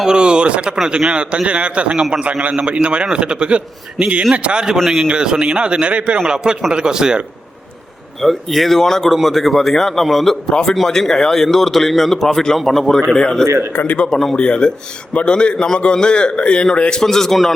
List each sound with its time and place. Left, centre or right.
0.0 s a man's voice: centre
8.2 s a man's voice: centre
13.7 s speech: left
14.0 s a man's voice: centre
17.0 s a man's voice: centre